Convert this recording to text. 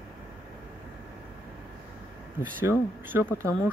И все потому,